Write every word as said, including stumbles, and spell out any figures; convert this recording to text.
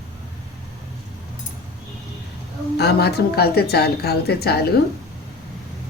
ఆ మాత్రం కాలితే చాలు, కాలితే చాలు.